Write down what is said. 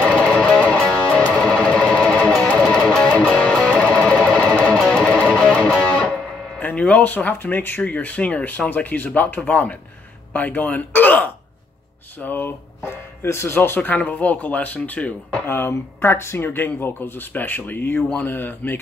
And you also have to make sure your singer sounds like he's about to vomit by going, ugh! So this is also kind of a vocal lesson too. Practicing your gang vocals especially. You want to make